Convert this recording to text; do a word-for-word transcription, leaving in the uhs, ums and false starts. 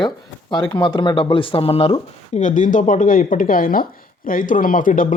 వారికి మాత్రమే డబ్బులు ఇస్తామన్నారు. ఇక దీంతో పాటుగా ఇప్పటికే ఆయన రైతు రుణమాఫీ డబ్బులు.